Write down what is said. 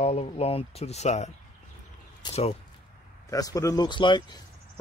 All along to the side. So that's what it looks like.